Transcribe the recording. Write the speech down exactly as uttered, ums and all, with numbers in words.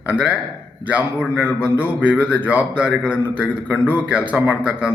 ಅಂದರೆ ಜಾಂಬೂರಿನಲ್ಲಿ ಬಂದು ವಿವಿಧ ಜವಾಬ್ದಾರಿಗಳನ್ನು ತೆಗೆದುಕೊಂಡು ಕೆಲಸ ಮಾಡ್ತಕ್ಕಂಥ.